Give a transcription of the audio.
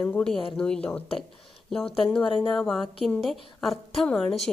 കൂടിയായിരുന്നു ഈ ലോത്തൽ. ലോത്തൽ എന്ന് പറയുന്ന ആ വാക്കിന്റെ അർത്ഥമാണ്.